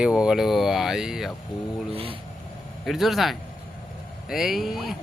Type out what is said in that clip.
ఒకడు అవి ఆ పువ్వులు. ఇటు చూడు సామి. ఏయ్.